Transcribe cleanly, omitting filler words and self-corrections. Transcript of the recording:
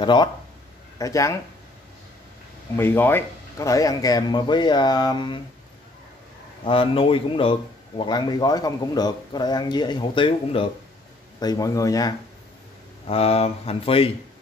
Cà rốt, cải trắng, mì gói, có thể ăn kèm với nuôi cũng được, hoặc là ăn mì gói không cũng được, có thể ăn với hủ tiếu cũng được, tùy mọi người nha. Hành phi.